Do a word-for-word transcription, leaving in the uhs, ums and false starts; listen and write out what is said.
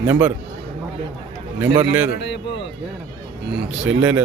Number number లేదు. ఉమ్, సెల్లే లేదు.